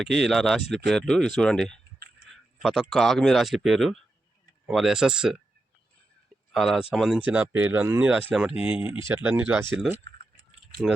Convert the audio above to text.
ఇలా రాసిన పేర్లు ఇవి చూడండి. ప్రతి ఒక్క ఆకు మీద రాసిన పేరు, వాళ్ళ యశస్ అలా సంబంధించిన పేర్లు అన్నీ రాసిన అన్నమాట. ఈ చెట్లన్నీ రాసిళ్ళు. ఇంకా.